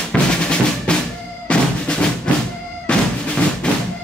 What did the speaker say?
(no speech)